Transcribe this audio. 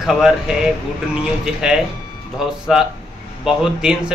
खबर है, good news है। बहुत दिन से।